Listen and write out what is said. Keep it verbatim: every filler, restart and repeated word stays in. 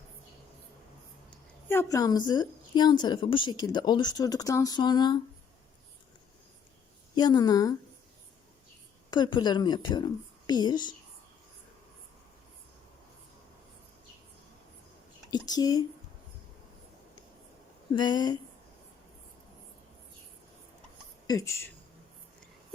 Yaprağımızı yan tarafı bu şekilde oluşturduktan sonra yanına pırpırlarımı yapıyorum. bir, iki ve üç.